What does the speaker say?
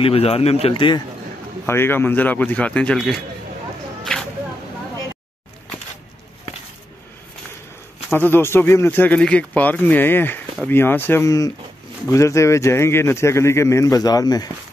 बाज़ार में हम चलते हैं, आगे का मंज़र आपको दिखाते हैं चल के। हाँ तो दोस्तों, अभी हम नथिया गली के एक पार्क में आए हैं। अब यहाँ से हम गुजरते हुए जाएंगे नथिया गली के मेन बाज़ार में।